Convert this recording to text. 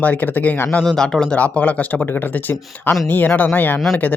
சம்பாதிக்கிறதுக்கு எங்கள் அண்ணன் வந்து இந்த ஆட்டோவில் வந்து ராப்பகலாக கஷ்டப்பட்டுக்கிட்டு இருந்துச்சு. ஆனால் நீ என்னடானா என் அண்ணனுக்கு.